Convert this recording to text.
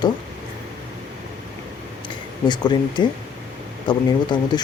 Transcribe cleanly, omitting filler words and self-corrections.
Mix করে নিতে তারপর নিয়ে নেবো তার মধ্যে।